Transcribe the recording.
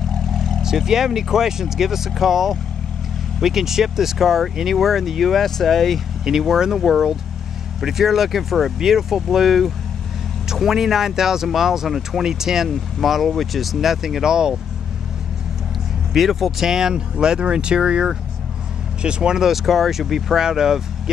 So if you have any questions, give us a call. We can ship this car anywhere in the USA, anywhere in the world. But if you're looking for a beautiful blue, 29,000 miles on a 2010 model, which is nothing at all. Beautiful tan leather interior. Just one of those cars you'll be proud of.